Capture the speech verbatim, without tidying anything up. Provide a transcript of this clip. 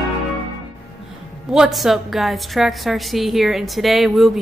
What's up guys, Trax R C here, and today we'll be